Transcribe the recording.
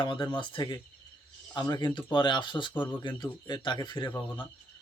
আমাদের মাঝ থেকে, আমরা কিন্তু পরে আফসোস করব, কিন্তু তাকে ফিরে পাবো না।